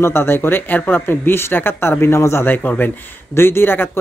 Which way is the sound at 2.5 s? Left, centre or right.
Left.